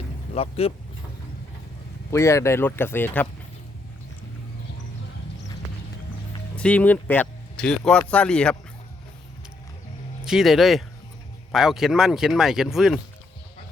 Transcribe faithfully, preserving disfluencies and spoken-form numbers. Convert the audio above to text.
ล็อกกึบ ผู้อยากได้รถเกษตรครับ สี่หมื่นแปดถือกอดซาลีครับ ชี้ได้เลย ไปเอาเข็นมันเข็นไม้เข็นฟืน